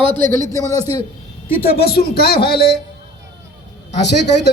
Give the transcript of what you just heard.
गावातले गलीतले म्हणत असतील, तिथं बसून काय व्हायले, असे काही.